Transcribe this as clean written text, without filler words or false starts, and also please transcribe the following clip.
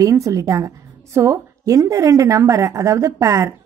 சொல்லிட்டாங்க. ஸோ எந்த ரெண்டு நம்பரை, அதாவது பேர்.